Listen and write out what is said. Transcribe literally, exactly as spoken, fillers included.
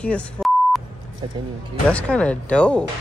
As fuck. Titanium key. That's kind of dope.